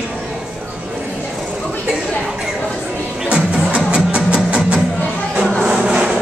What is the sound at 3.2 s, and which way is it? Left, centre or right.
Music, centre.